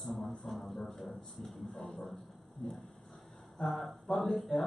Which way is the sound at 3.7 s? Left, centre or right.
Centre.